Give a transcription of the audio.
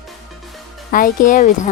ಆಯ್ಕೆಯ ವಿಧಾನ.